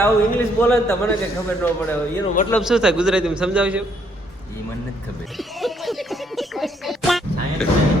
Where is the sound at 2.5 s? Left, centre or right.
Centre.